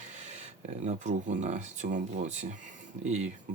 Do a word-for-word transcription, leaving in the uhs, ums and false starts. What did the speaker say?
е, напругу на цьому блоці. І